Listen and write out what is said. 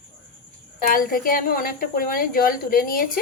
ডাল থেকে আমি অনেকটা পরিমাণে জল তুলে নিয়েছি।